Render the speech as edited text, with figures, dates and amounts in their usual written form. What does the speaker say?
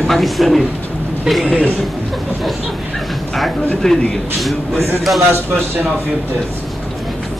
Pakistani. তো এদিকে। This is the last question of your test.